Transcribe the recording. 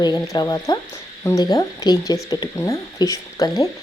వేగిన తర్వాత ముందుగా క్లీన్ చేసి పెట్టుకున్న ఫిష్ ముక్కల్ని.